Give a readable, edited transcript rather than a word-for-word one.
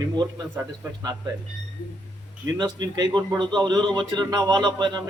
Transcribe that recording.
ನಿಮ್ಮ ವರ್ಕ್ ನಂಗೆ ಸ್ಯಾಟಿಸ್ಫ್ಯಾಕ್ಷನ್ ಆಗ್ತಾ ಇಲ್ಲ. ನಿನ್ನಷ್ಟು ನೀನು ಕೈಗೊಂಡ್ಬಿಡೋದು, ಅವ್ರು ఎవరో వచ్చిన వాళ్ళ పైన.